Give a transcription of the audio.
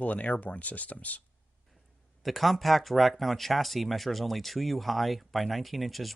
And airborne systems. The compact rackmount chassis measures only 2U high by 19 inches